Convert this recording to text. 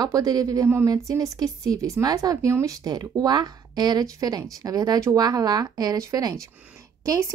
Poderia viver momentos inesquecíveis, mas havia um mistério. O ar era diferente. Na verdade, o ar lá era diferente. Quem se